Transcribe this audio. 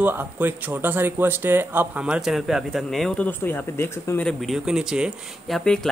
तो आपको एक छोटा सा रिक्वेस्ट है, आप हमारे चैनल पे अभी तक नए हो तो दोस्तों यहाँ पे देख सकते हो मेरे वीडियो के नीचे यहाँ पे एक